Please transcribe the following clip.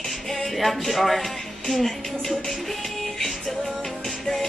Reaction.